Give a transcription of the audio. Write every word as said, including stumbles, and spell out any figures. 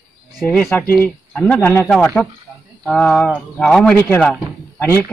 सेवेसाठी अन्नधान्याचा वाटप गावामध्ये केला आणि एक.